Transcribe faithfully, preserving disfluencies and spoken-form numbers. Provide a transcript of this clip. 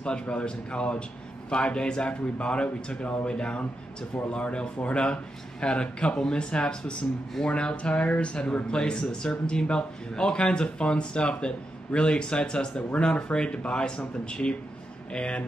Pledge Brothers in college. Five days after we bought it, we took it all the way down to Fort Lauderdale, Florida. Had a couple mishaps with some worn out tires, had to replace Oh, man. the serpentine belt, Yeah. all kinds of fun stuff that really excites us, that we're not afraid to buy something cheap and